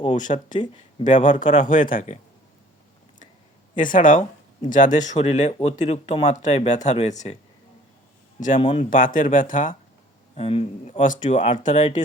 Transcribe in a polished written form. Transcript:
ঔষধটি ব্যবহার করা হয়ে থাকে। এছাড়াও যাদের শরীরে অতিরিক্ত মাত্রায় ব্যথা রয়েছে, যেমন বাতের ব্যথা, অস্টিও আর্থারাইটিস।